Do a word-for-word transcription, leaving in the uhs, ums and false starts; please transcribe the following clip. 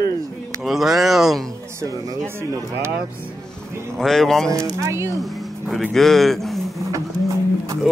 What's up? Shoulda knows. You know the vibes. Hey, mama. How are you? Pretty good.